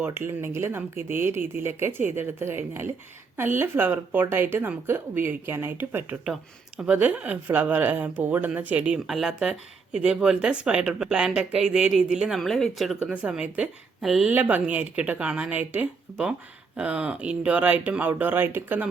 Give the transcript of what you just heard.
ബോട്ടിലുണ്ടെങ്കിൽ നമുക്ക് ഇതേ രീതിയിലൊക്കെ ചെയ്തെടുത്ത് കഴിഞ്ഞാൽ നല്ല ഫ്ലവർ പോട്ടായിട്ട് നമുക്ക് ഉപയോഗിക്കാനായിട്ട് പറ്റും കേട്ടോ. അപ്പോൾ അത് ഫ്ലവർ പൂവിടുന്ന ചെടിയും അല്ലാത്ത ഇതേപോലത്തെ സ്പൈഡർ പ്ലാന്റൊക്കെ ഇതേ രീതിയിൽ നമ്മൾ വെച്ചെടുക്കുന്ന സമയത്ത് നല്ല ഭംഗിയായിരിക്കും കേട്ടോ കാണാനായിട്ട്. അപ്പോൾ ഇൻഡോറായിട്ടും ഔട്ട്ഡോറായിട്ടൊക്കെ.